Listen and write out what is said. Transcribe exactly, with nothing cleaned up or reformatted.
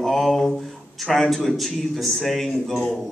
All trying to achieve the same goal.